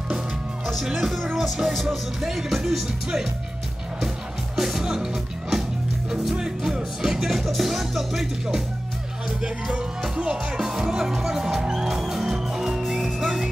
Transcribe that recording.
Als je Limburger was geweest, was het 9, maar nu is het 2. Hey Frank. 2 plus. Ik denk dat Frank dat beter kan. Ja, dat denk ik ook. Kom op, hey, kom even, pak hem maar. Frank.